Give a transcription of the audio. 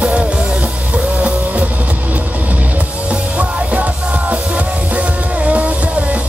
I got nothing to lose.